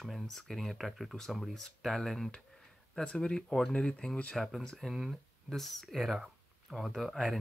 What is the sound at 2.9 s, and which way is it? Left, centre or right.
Speech, centre.